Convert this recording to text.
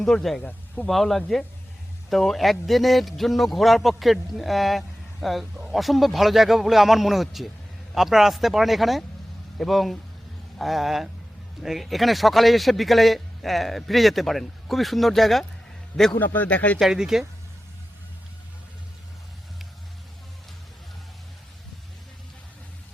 সুন্দর জায়গা, খুব ভালো লাগছে। তো একদিনের জন্য ঘোরার পক্ষে অসম্ভব ভালো জায়গা বলে আমার মনে হচ্ছে। আপনারা আসতে পারেন এখানে এবং এখানে সকালে এসে বিকালে ফিরে যেতে পারেন। খুবই সুন্দর জায়গা। দেখুন, আপনাদের দেখা যায় চারিদিকে।